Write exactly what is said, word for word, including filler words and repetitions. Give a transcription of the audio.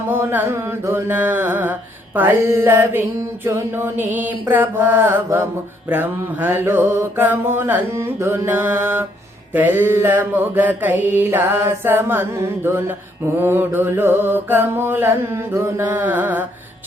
మునందున పల్లవించును నీ ప్రభావము బ్రహ్మలోకమునందున. తెల్లముగ కైలాసమందున మూడు లోకములందున.